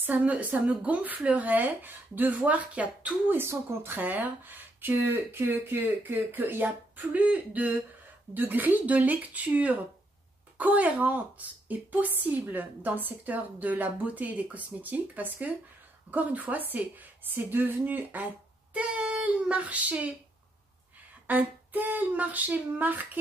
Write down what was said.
Ça me gonflerait de voir qu'il y a tout et son contraire, qu'il n'y a plus de grille de lecture cohérente et possible dans le secteur de la beauté et des cosmétiques, parce que, encore une fois, c'est devenu un tel marché marqué.